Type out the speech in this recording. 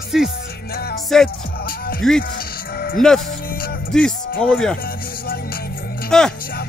6, 7, 8, 9, 10. On revient. 1.